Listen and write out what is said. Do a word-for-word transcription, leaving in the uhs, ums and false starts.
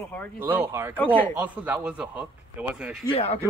Hard, you A little hard. Okay. Well, also that was a hook. It wasn't a straight. Yeah, okay.